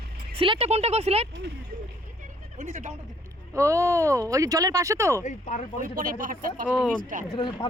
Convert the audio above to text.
সিলেটটা কোনটা গো সিলেট? ও, ওই যে জলের পাশে তো। ও।